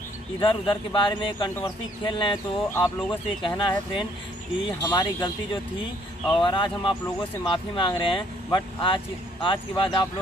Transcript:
इधर उधर के बारे में कंट्रोवर्सी खेल रहे हैं। तो आप लोगों से कहना है फ्रेंड कि हमारी गलती जो थी और आज हम आप लोगों से माफ़ी मांग रहे हैं, बट आज के बाद आप लोग।